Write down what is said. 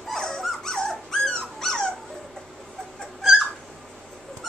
(no speech)